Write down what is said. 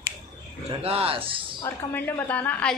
झकास। और कमेंट में बताना आज।